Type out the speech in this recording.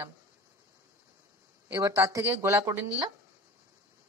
এবার তার থেকে গোলা করে নিলাম।